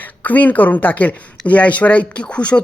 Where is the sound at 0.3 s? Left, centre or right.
Left.